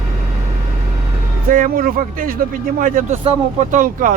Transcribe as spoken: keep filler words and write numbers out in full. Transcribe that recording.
Це я можу фактично піднімати до самого потолка.